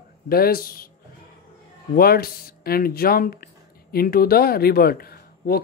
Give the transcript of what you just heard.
dash words and jumped into the river. वो।